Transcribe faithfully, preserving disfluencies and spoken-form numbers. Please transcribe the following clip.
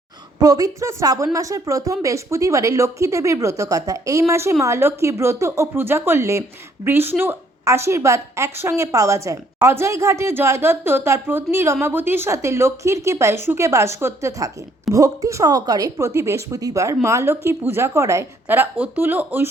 পবিত্র শ্রাবণ মাসের প্রথম বৃহস্পতিবারে লক্ষ্মী দেবীর ব্রতকথা। এই মাসে মা লক্ষ্মী ব্রত ও পূজা করলে বিষ্ণু আশীর্বাদ একসঙ্গে পাওয়া যায়। অজয় ঘাটের জয়দত্ত তার পত্নী রমাবতীর সাথে লক্ষ্মীর কৃপায় সুখে বাস করতে থাকেন। ভক্তি সহকারে প্রতি বৃহস্পতিবার মা লক্ষ্মী পূজা করায় তারা অতুল।